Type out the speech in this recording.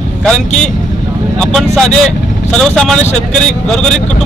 कारण की आपण साधे सर्वसामान्य शेतकरी, गोरगरीब कुटुंब.